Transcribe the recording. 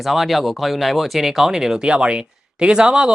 စားသမားတယောက်ကိုခေါ်ယူနိုင်ဖို့အခြေအနေကောင်းနေတယ်လို့သိရပါတယ်။ဒီကစားသမားကို